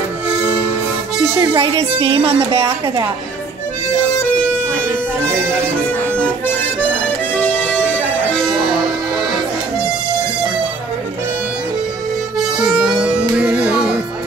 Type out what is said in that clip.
You should write his name on the back of that.